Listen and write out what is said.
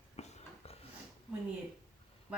มื้อนี้